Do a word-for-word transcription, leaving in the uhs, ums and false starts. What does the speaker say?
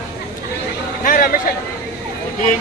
నా రమేష్ అన్న.